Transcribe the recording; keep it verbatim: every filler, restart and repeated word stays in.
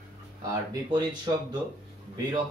আর বিপরীত শব্দ বিরক্ত।